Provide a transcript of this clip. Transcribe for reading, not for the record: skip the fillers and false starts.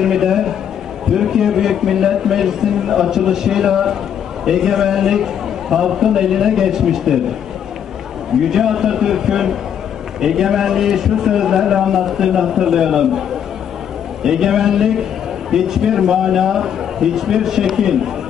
20'de Türkiye Büyük Millet Meclisi'nin açılışıyla egemenlik halkın eline geçmiştir. Yüce Atatürk'ün egemenliği şu sözlerle anlattığını hatırlayalım. Egemenlik hiçbir mana, hiçbir şekil,